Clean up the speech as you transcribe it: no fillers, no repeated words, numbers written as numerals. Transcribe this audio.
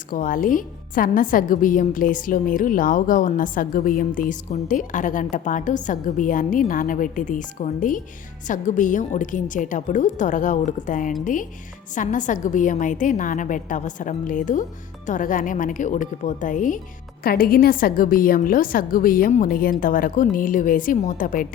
తీసుకోవాలి. సన్న సగ్గుబియ్యం ప్లేస్లో మీరు లావుగా ఉన్న సగ్గుబియ్యం తీసుకుంటే అరగంట పాటు సగ్గుబియ్యాన్ని నానబెట్టి తీసుకోండి. సగ్గుబియ్యం ఉడికించేటప్పుడు త్వరగా ఉడుకుతాయండి. సన్న సగ్గుబియ్యం అయితే నానబెట్ట అవసరం లేదు, త్వరగానే మనకి ఉడికిపోతాయి. కడిగిన సగ్గుబియ్యంలో సగ్గుబియ్యం మునిగేంత వరకు నీళ్లు వేసి మూత పెట్టి